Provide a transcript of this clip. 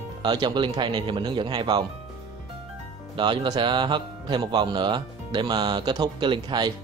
Ở trong cái linkage này thì mình hướng dẫn hai vòng. Đó, chúng ta sẽ hất thêm một vòng nữa để mà kết thúc cái linkage.